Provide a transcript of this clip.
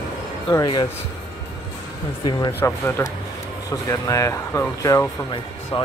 Alright guys, it's Stephen Green Shopping Centre. Just getting a little gel for my side.